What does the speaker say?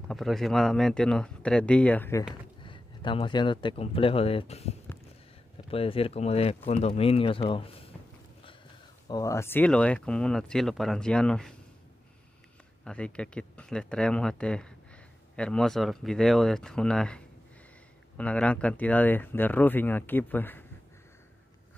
Aproximadamente unos 3 días que estamos haciendo este complejo de, se puede decir como de condominios o asilo, es como un asilo para ancianos. Así que aquí les traemos este hermoso video de una gran cantidad de roofing aquí, pues.